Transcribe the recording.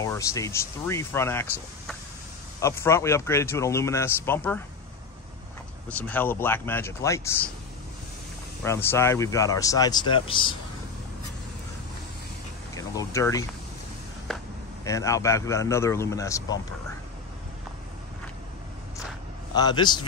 Stage 3 front axle. Up front, we upgraded to an Aluminess bumper with some hella black magic lights. Around the side, we've got our side steps. Getting a little dirty. And out back, we've got another Aluminess bumper. This